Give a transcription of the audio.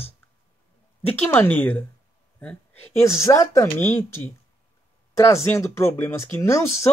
De que maneira? Exatamente trazendo problemas que não são